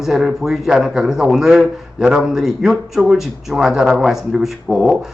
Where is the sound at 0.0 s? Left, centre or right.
Centre.